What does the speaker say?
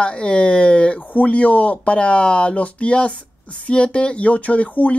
Julio, para los días 7 y 8 de julio.